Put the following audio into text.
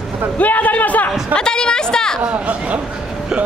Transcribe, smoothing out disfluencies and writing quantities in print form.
上当たりました。当たりました。